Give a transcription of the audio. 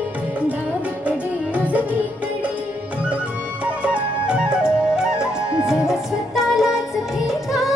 डावीकडे उजवीकडे, जरा स्वतःलाच फेका.